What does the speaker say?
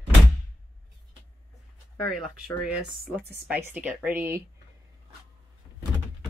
Very luxurious, lots of space to get ready.